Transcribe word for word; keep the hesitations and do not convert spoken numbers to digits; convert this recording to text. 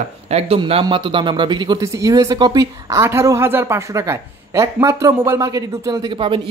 একদম নাম মাত্র দামে আমরা বিক্রি করতেছি। ইউএসএ কপি আঠারো হাজার পাঁচশো টাকায় একমাত্র mobile market YouTube channel থেকে পাবেন।